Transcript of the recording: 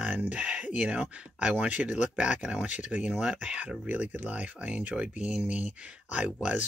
And, you know, I want you to look back and I want you to go, you know what? I had a really good life. I enjoyed being me. I was